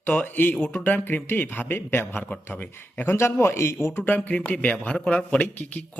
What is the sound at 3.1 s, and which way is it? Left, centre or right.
Speech, left.